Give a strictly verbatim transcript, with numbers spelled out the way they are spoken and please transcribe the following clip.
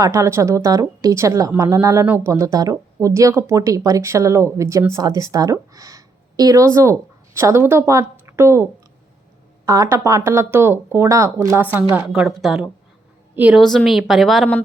పాఠాలు చదువుతారు. టీచర్ల మన్ననలను పొందుతారు. ఉద్యోగ పోటీ పరీక్షలలో విజయం సాధిస్తారు. ఈరోజు చదువుతో పాటు ఆటపాటలతో కూడా ఉల్లాసంగా గడుపుతారు. ఈరోజు మీ పరివారం.